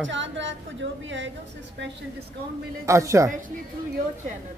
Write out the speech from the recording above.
चांद रात को जो भी आएगा उसे स्पेशल डिस्काउंट मिलेगा। अच्छा। Specially through your channel.